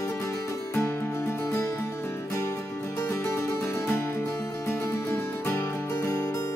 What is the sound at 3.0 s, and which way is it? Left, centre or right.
Music, left.